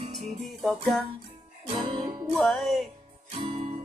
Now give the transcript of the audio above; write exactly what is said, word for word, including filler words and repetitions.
ที่ดีต่อกันนั้นไว้